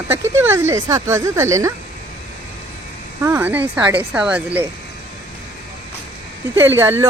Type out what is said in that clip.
आता किती वाजले? 7 वाजत आले ना? हां, नाही, 6:30 वाजले. तिथे गल्लो.